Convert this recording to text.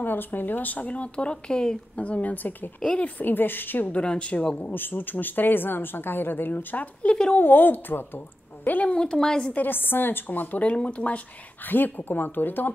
Novelas com ele, eu achava ele um ator ok, mais ou menos, sei o quê. Ele investiu durante os últimos 3 anos na carreira dele no teatro, ele virou outro ator. Ele é muito mais interessante como ator, ele é muito mais rico como ator. Então,